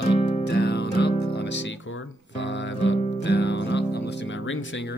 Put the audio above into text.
Up, down, up on a C chord. 5, up, down, up. I'm lifting my ring finger.